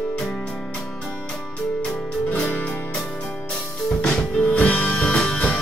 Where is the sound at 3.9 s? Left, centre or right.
Centre.